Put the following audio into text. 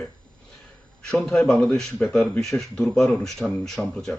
সন্ধ্যায় বাংলাদেশ বেতার বিশেষ দুর্বার অনুষ্ঠান সম্প্রচার।